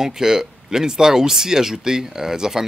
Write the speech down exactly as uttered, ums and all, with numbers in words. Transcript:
Donc, euh, le ministère a aussi ajouté euh, des Affaires.